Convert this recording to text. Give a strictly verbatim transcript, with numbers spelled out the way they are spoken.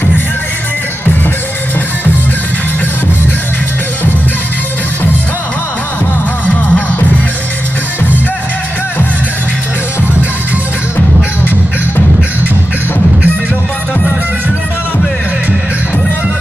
Ha ha ha ha ha ha.